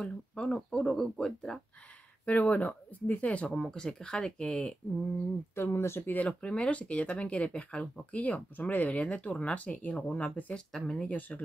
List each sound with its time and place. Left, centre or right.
0.0 s speech: left
0.7 s speech: centre
2.5 s speech: left
3.4 s speech: centre
5.5 s speech: left
6.2 s speech: left
8.1 s speech: left
10.5 s speech: centre
11.1 s speech: left